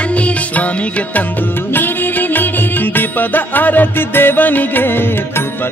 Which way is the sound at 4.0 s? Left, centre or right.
Left.